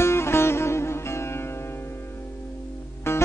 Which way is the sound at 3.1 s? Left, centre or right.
Left.